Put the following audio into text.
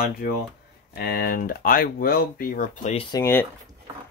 Module, and I will be replacing it.